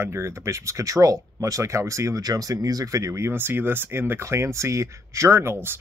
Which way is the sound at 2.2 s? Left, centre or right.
Right.